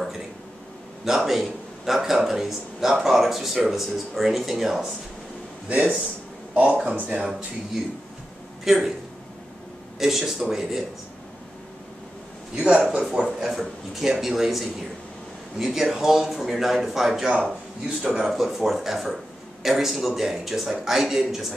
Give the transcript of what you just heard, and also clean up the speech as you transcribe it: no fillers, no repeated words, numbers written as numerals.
Marketing. Not me, not companies, not products or services or anything else. This all comes down to you. Period. It's just the way it is. You got to put forth effort. You can't be lazy here. When you get home from your 9-to-5 job, you still got to put forth effort every single day, just like I did and just like